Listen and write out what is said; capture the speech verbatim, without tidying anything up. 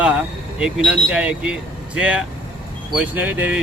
एक विनंती आहे की जे वैष्णवी देवी.